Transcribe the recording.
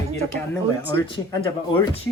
이렇게 앉는 거야. 옳지. 옳지. 앉아봐. 옳지.